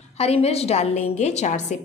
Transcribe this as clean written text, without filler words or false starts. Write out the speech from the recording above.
हरी मिर्च डाल लेंगे 4 से